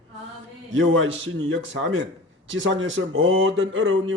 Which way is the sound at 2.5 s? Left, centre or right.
Right.